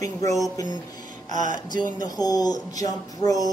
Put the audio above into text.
Rope and doing the whole jump rope.